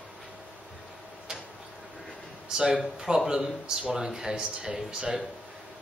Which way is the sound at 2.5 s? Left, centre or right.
Centre.